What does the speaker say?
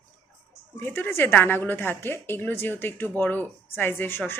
ভেতরে যে দানাগুলো থাকে এগুলো যেহেতু একটু বড় সাইজের শসা,